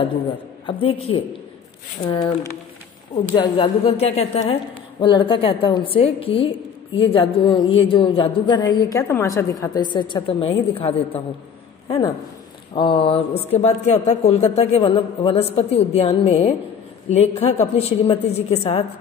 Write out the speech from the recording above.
जादूगर। अब देखिए जादूगर क्या कहता है, वो लड़का कहता है उनसे कि ये जो जादूगर है ये क्या तमाशा दिखाता है, इससे अच्छा तो मैं ही दिखा देता हूँ, है ना। और उसके बाद क्या होता है, कोलकाता के वनस्पति उद्यान में लेखक अपनी श्रीमती जी के साथ।